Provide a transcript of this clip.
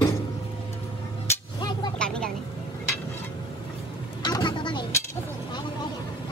काटनी करने।